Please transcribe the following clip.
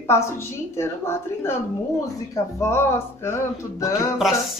Passo o dia inteiro lá treinando música, voz, canto, dança. Para